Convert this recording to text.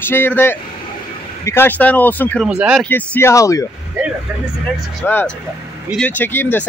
Şehirde birkaç tane olsun kırmızı. Herkes siyah alıyor. Değil mi? Kırmızı renk Ha, video çekeyim de.